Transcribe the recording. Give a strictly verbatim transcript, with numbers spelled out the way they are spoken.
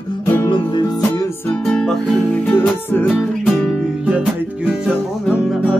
O'g'lim deb suyunsin, baxtimni ko'rsin. Men uyga qaytguncha onamni.